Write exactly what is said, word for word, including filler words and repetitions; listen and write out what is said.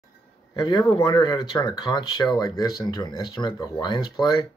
Have you ever wondered how to turn a conch shell like this into an instrument the Hawaiians play?